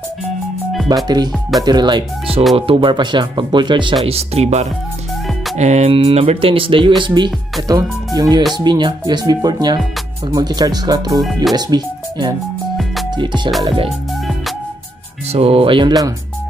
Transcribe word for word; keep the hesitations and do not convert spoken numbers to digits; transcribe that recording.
Battery, battery life. So two bar pa siya. Pag full charge siya is three bar. And number ten is the U S B. Ito, yung U S B niya, U S B port niya. Pag mag-charge ka through U S B. Ayan. Dito siya lalagay. So, ayun lang.